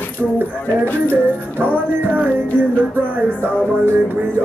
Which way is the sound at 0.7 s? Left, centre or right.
Left.